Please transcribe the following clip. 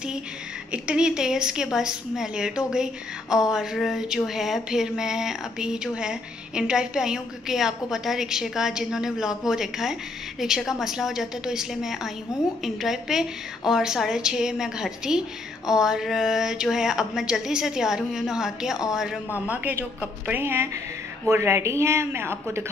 थी इतनी तेज़ के बस मैं लेट हो गई। और जो है फिर मैं अभी जो है इन ड्राइव पे आई हूँ, क्योंकि आपको पता है रिक्शे का, जिन्होंने व्लॉग वो देखा है, रिक्शे का मसला हो जाता है, तो इसलिए मैं आई हूँ इन ड्राइव पे। और 6:30 मैं घर थी और जो है अब मैं जल्दी से तैयार हुई हूँ नहा के, और मामा के जो कपड़े हैं वो रेडी हैं, मैं आपको दिखा।